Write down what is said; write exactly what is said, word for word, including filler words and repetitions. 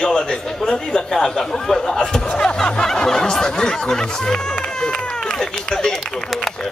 Ha detto, quella lì la casa, non quell'altra. Quella vista nel Colosseo. Questa è vista dentro il Colosseo.